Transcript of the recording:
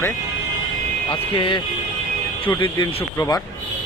আজকে ছুটির দিন শুক্রবার।